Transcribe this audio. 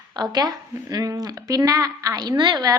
Okay, പിന്നെ ഇന്ന് വേറെ.